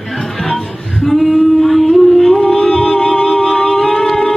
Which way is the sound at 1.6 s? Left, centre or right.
Centre.